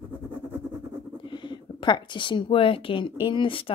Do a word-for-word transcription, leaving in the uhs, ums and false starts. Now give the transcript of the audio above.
We're practicing working in the style.